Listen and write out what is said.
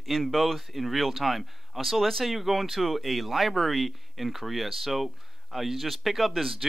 In both in real time. So let's say you're going to a library in Korea. So you just pick up this.